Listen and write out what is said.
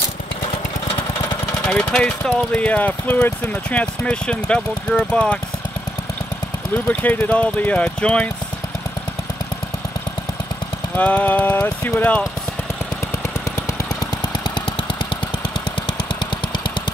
I replaced all the fluids in the transmission, bevel gearbox, lubricated all the joints. Let's see what else.